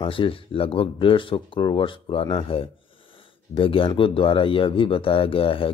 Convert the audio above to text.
फासिल लगभग 150 करोड़ वर्ष पुराना है। वैज्ञानिकों द्वारा यह भी बताया गया है।